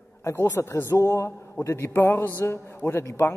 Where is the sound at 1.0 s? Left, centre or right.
Left.